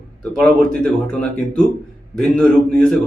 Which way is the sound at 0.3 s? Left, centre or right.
Centre.